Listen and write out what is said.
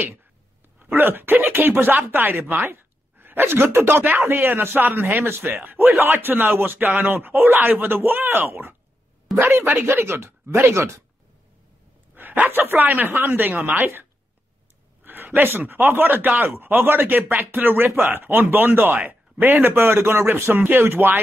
Look, can you keep us updated, mate? It's good to go down here in the Southern Hemisphere. We like to know what's going on all over the world. Very, very, very good. Very good. That's a flaming humdinger, mate. Listen, I've got to go. I've got to get back to the Ripper on Bondi. Me and the bird are going to rip some huge waves.